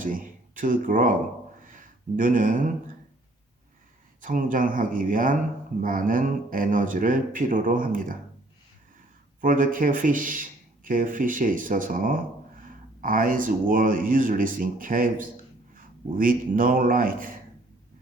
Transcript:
To grow. 눈은 성장하기 위한 많은 에너지를 필요로 합니다. For the cavefish, cavefish에 있어서 eyes were useless in caves with no light.